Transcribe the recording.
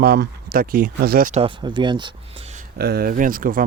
Mam taki zestaw, więc go Wam